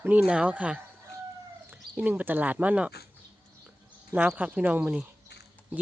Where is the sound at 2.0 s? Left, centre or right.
Right.